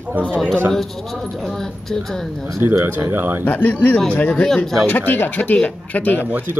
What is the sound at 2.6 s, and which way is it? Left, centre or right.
Speech, right.